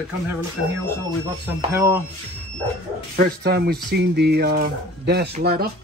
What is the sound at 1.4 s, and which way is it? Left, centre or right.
Speech, centre.